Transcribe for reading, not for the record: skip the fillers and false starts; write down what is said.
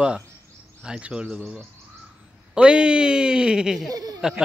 हाथ छोड़ दो बाबा। ओए।